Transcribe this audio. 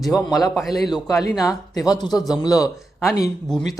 जेव्हा मला पाहायला ही लोकं आली ना तेव्हा तुझं जमलं. आणि भूमी.